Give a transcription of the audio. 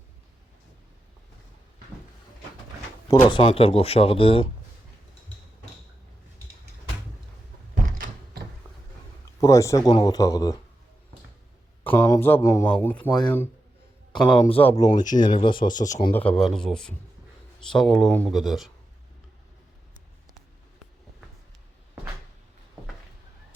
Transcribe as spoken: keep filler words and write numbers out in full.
Bura sanitar qovşağıdır. Bura isə qonaq otağıdır. Kanalımıza abunə olmağı unutmayın. Kanalımıza abunə olun ki, yeni evlər satışa çıxanda xəbəriniz olsun. Sağ olun, bu qədər.